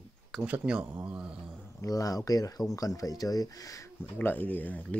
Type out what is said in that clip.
Công suất nhỏ là ok rồi, không cần phải chơi mấy cái loại.